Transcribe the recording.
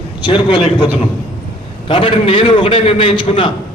చేరుకోలేకపోతున్నాం. కాబట్టి నేను ఒకటే నిర్ణయించుకున్నా.